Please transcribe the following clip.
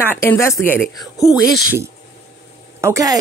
Not investigated. Who is she? Okay?